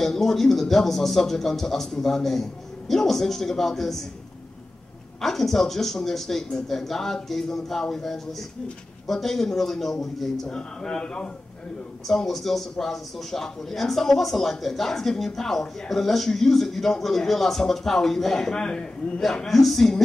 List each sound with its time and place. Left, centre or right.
0.0 s a man's voice: centre
5.2 s a man's voice: centre
12.1 s a man's voice: centre